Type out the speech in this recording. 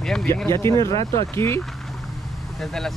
Bien, bien. ¿Ya tienes rato aquí? Desde las